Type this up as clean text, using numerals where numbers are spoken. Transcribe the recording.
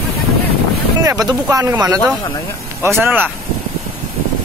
Enggak, apa tuh bukaan ke mana tuh? Sananya. Oh, sana lah.